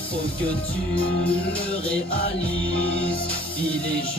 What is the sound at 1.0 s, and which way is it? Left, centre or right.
Music, centre.